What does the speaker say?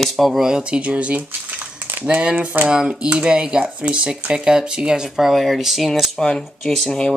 Baseball royalty jersey. Then from eBay, got three sick pickups. You guys have probably already seen this one. Jason Heyward.